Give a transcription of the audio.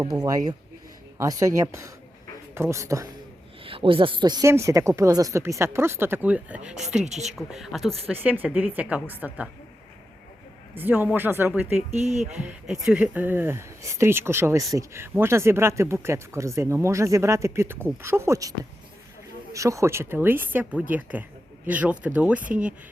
Буваю. А сьогодні просто ось за 170, я купила за 150 просто таку стрічечку. А тут 170, дивіться, яка густота. З нього можна зробити і цю стрічку, що висить. Можна зібрати букет в корзину, можна зібрати під куб. Що хочете. Що хочете, листя будь-яке. І жовте до осені.